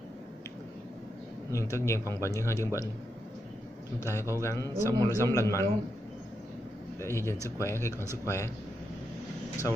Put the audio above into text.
Nhưng tất nhiên phòng bệnh vẫn hơn chữa bệnh. Chúng ta hãy cố gắng sống một lối sống lành mạnh để giữ gìn sức khỏe khi còn sức khỏe. Sau.